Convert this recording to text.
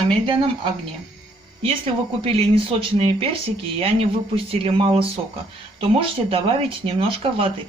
На медленном огне. Если вы купили несочные персики и они выпустили мало сока, то можете добавить немножко воды.